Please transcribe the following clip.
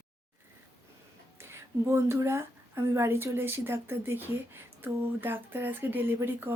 বন্ধুরা, আমি বাড়ি চলে এসেছি ডাক্তার দেখিয়ে। তো ডাক্তার আজকে ডেলিভারি।